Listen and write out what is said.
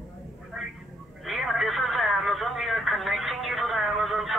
Yeah, this is Amazon. We are connecting you to the Amazon.